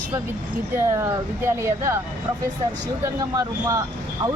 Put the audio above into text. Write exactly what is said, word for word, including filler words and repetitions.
ವಿಶ್ವವಿದ್ಯಾ ವಿದ್ಯಾಲಯದ ಪ್ರೊಫೆಸರ್ ಶಿವಗಂಗಮ್ಮ ರುಮ್ಮ ಅವರು.